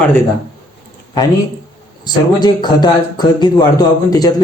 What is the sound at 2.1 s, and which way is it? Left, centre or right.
A man's voice, centre.